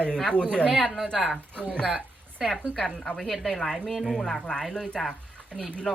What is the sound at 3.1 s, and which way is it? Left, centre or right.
Speech, centre.